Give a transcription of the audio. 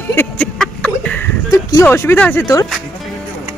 তোর কি অসুবিধা আছে তোর?